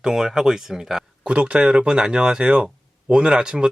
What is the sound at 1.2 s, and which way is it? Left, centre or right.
Speech, right.